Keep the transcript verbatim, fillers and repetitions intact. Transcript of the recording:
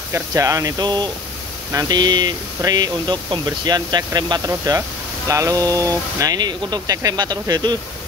Kerjaan itu nanti free untuk pembersihan cek rem empat roda. Lalu, nah ini untuk cek rem empat roda itu.